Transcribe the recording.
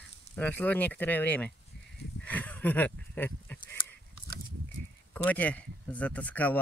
Прошло некоторое время. Котя затасковал.